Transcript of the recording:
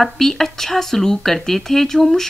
भी अच्छा सलूक करते थे। जो।